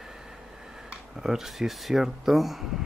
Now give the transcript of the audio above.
A ver si es cierto.